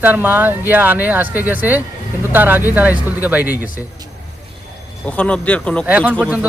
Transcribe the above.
তার মা গিয়া আনে, আজকে গেছে, কিন্তু তার আগেই তারা স্কুল থেকে বাইরেই গেছে। ওখান অব্দি আর কোনো এখন পর্যন্ত।